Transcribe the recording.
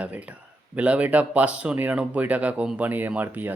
বেলাভেটা 599 টাকা কোম্পানির এমআরপি।